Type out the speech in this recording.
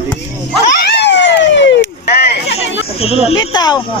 Ay! Bitaw.